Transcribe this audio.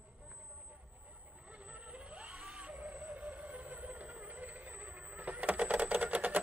(no speech)